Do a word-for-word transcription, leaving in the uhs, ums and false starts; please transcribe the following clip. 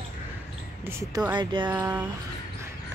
Di situ ada.